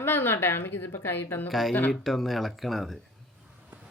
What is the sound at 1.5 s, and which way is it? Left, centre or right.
Speech, centre.